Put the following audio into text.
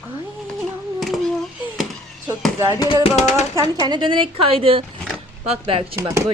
Ay inanmıyorum ya. Çok güzel bir araba. Kendi kendine dönerek kaydı. Bak Berk'cim bak böyle.